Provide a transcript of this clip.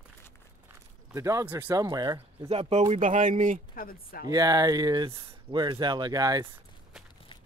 The dogs are somewhere. Is that Bowie behind me? Having salad. Yeah, he is. Where's Ella, guys?